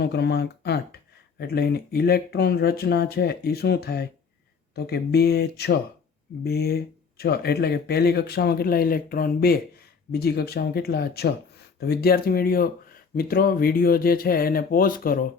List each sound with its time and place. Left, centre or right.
0.0 s speech: left